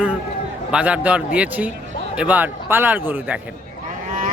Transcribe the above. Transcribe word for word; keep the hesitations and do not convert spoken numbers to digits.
বাজার দর দিয়েছি, এবার পালার গরু দেখেন।